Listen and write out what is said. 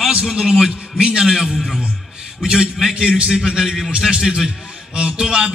Azt gondolom, hogy minden a javunkra van. Úgyhogy megkérjük szépen Deli Vilmos testvért, hogy a további